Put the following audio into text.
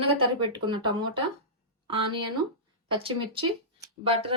సన్నగా తరిగి పెట్టుకున్న టమోటా, ఆనియను, పచ్చిమిర్చి, బటర్.